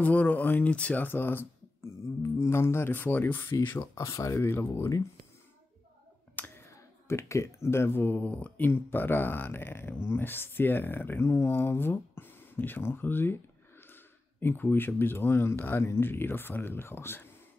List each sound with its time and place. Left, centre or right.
0.0 s speech: centre
3.9 s speech: left
6.3 s speech: left